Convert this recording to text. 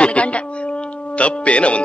ನನ್ನ ಗಂಡ. ತಪ್ಪೇನ ಒಂದು.